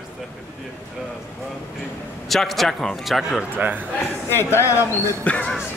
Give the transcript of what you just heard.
Чак, чак малко, чак, братле. Е, дай една монета.